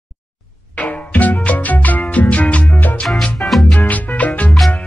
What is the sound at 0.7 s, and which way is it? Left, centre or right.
Music, left.